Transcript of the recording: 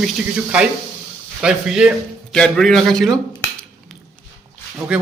মিষ্টি কিছু খাই, তাই ফ্রিজে ক্যাডবেরি রাখা ছিল, ওকে।